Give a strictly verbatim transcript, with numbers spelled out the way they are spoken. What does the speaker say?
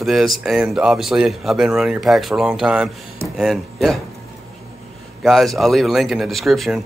This, and obviously I've been running your packs for a long time, and yeah, guys, I'll leave a link in the description.